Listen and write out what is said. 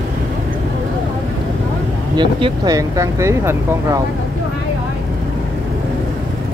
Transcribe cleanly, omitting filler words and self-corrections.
Những chiếc thuyền trang trí hình con rồng.